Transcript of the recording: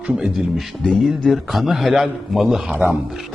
Edilmiş değildir. Kanı helal, malı haramdır.